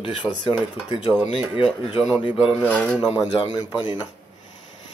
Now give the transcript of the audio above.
Soddisfazioni tutti i giorni, io il giorno libero ne ho uno a mangiarmi un panino.